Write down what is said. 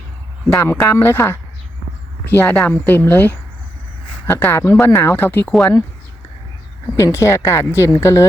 ดำก่ำเลยค่ะ เพลี้ยดำเต็มเลย อากาศมันบ่หนาวเท่าที่ควร มันเป็นแค่อากาศเย็นก็เล